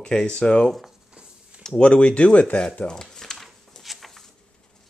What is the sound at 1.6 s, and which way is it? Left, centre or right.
Speech, centre.